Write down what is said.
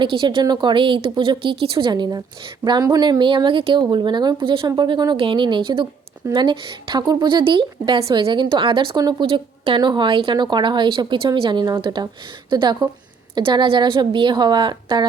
কিসের জন্য করে, এই তো পুজো কী কিছু জানি না। ব্রাহ্মণের মেয়ে আমাকে কেউ বলবে না, কারণ পুজো সম্পর্কে কোনো জ্ঞানই নেই। শুধু মানে ঠাকুর পুজো দিই, ব্যাস হয়ে যায়, কিন্তু আদার্স কোনো পুজো কেন হয়, কেন করা হয়, এসব কিছু আমি জানি না অতটাও। তো দেখো, যারা যারা সব বিয়ে হওয়া তারা।